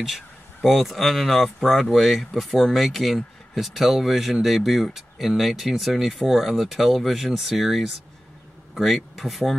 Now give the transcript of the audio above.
Both on and off Broadway, before making his television debut in 1974 on the television series Great